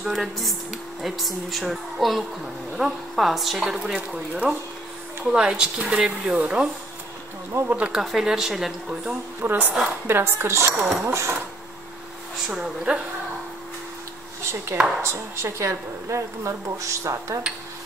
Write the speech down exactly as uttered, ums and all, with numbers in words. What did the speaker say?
Böyle dizdim. Hepsini şöyle onu kullanıyorum. Bazı şeyleri buraya koyuyorum. Kolayca indirebiliyorum. Ama burada kafeleri şeylerimi koydum. Burası da biraz karışık olmuş. Şuraları. Şekerci. Şeker böyle. Bunlar boş zaten.